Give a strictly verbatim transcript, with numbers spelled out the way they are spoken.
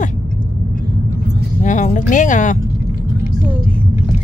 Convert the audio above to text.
Ngon nước miếng à. Ừ.